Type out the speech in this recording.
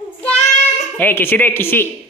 ए किशी दे किशी.